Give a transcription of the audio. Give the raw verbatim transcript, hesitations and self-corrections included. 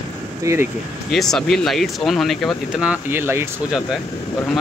तो ये देखिए, ये सभी लाइट्स ऑन होने के बाद इतना ये लाइट्स हो जाता है और हमारा।